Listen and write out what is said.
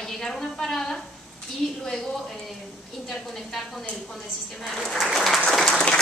Llegar a una parada y luego interconectar con el sistema de rutas.